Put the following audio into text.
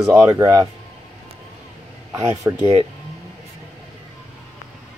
Autograph. I forget.